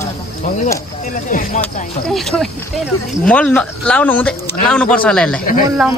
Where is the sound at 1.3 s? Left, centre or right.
Left.